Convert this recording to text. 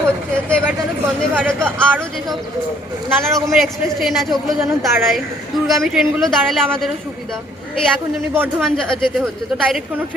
হচ্ছে তো এবার যেন বন্দে ভারত বা আরও যেসব নানা রকমের এক্সপ্রেস ট্রেন আছে ওগুলো যেন দাঁড়ায়। দূরগামী ট্রেনগুলো দাঁড়ালে আমাদেরও সুবিধা। এই এখন যেমনি বর্ধমান যেতে হচ্ছে, তো ডাইরেক্ট কোনো।